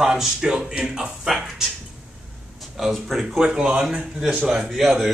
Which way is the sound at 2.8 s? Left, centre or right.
Centre.